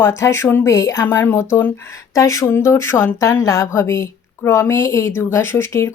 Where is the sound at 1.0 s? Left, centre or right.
Left.